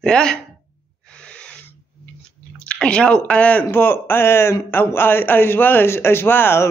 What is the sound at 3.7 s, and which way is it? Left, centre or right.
A man's voice, left.